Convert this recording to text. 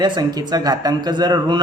संख्येचा घातांक जर ऋण.